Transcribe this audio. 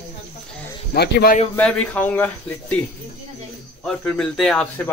बाकी भाई मैं भी खाऊंगा लिट्टी और फिर मिलते हैं आपसे।